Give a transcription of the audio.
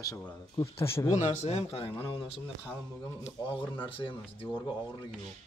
Tashlab yuboradi. Ko'p tashlab. Bu narsa ham qarang, mana bu narsa bunday qalin bo'lgan, bunday og'ir narsa emas, devorga og'irligi yo'q.